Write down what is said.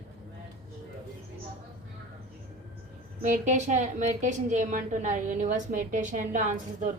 Meditation చేయమంటున్నారు universe. మెడిటేషన్లో answers.